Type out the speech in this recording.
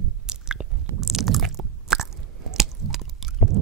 (no speech)